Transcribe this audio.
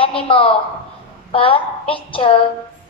Animal, bird, picture.